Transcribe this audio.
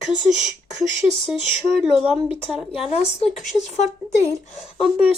Köşesi şöyle olan bir taraf. Yani aslında köşesi farklı değil. Ama böyle.